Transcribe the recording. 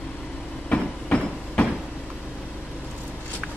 (no speech)